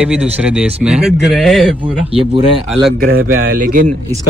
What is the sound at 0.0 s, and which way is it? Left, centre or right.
Speech, centre.